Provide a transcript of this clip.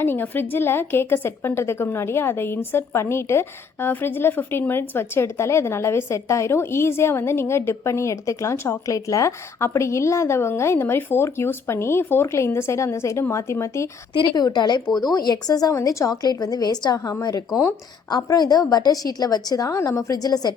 நீங்கள் ஃப்ரிட்ஜில் கேக்கை செட் பண்ணுறதுக்கு முன்னாடியே அதை இன்சர்ட் பண்ணிவிட்டு ஃப்ரிட்ஜில் 15 மினிட்ஸ் வச்சு எடுத்தாலே அது நல்லாவே செட் ஆயிரும். ஈஸியாக வந்து நீங்கள் டிப் பண்ணி எடுத்துக்கலாம் சாக்லேட்டில். அப்படி இல்லாதவங்க இந்த மாதிரி ஃபோர்க் யூஸ் பண்ணி ஃபோர்க்கில் இந்த சைடு அந்த சைடு மாற்றி மாற்றி திருப்பி விட்டாலே போதும். எக்ஸஸாக வந்து சாக்லேட் வந்து வேஸ்ட் ஆகாமல் இருக்கும். அப்புறம் இதை பட்டர் ஷீட்டில் வச்சு தான் நம்ம ஃப்ரிட்ஜில் செட்.